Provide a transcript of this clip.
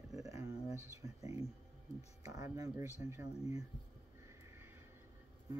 I don't know, that's just my thing. It's the odd numbers, I'm telling you. All